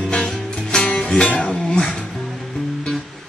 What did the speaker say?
Wiem.